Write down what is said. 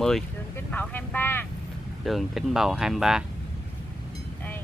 Đường kính bầu 23. Đường kính bầu 23. Đây.